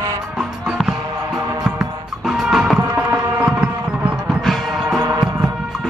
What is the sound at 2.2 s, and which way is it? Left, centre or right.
Music, centre.